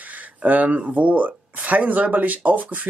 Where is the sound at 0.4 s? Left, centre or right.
Right.